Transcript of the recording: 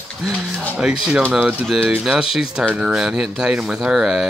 Like she don't know what to do. Now she's turning around, hitting Taytum with her